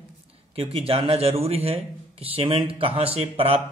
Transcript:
क्योंकि जानना जरूरी है कि सीमेंट कहाँ से प्राप्त।